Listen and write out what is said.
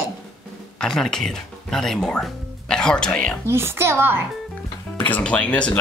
I'm not a kid. Not anymore. At heart, I am. You still are. Because I'm playing this and